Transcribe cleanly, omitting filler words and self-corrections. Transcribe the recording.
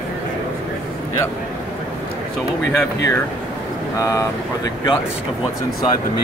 Yep. So what we have here are the guts of what's inside the meat.